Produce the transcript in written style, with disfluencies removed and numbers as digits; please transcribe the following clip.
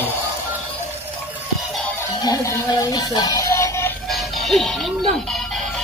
Mga lamisa. Uy, undang.